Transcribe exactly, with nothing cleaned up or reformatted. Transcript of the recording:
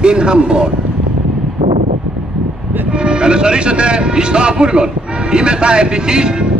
In Hamburg. Καλωσορίσατε εις το Αμβούργον. Είμαι θα ευτυχής.